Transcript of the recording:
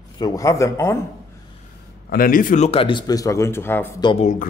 So we have them on. And then if you look at this place, we're going to have double